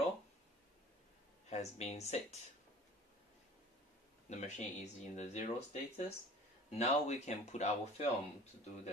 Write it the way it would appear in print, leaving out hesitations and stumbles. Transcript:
Has been set. The machine is in the zero status. Now we can put our film to do the